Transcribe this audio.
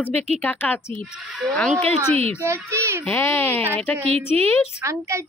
আসবে কি কাকা chips, uncle chips. হ্যাঁ, এটা কি চিপস? আঙ্কেল।